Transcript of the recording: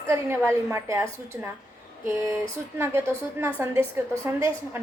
કરીને વાલી માટે આ સૂચના કે સૂચના કે તો સૂચના, સંદેશ કે તો સંદેશ. અને